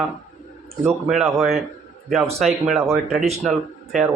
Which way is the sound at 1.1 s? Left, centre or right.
Centre.